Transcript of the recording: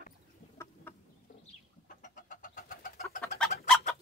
(no speech)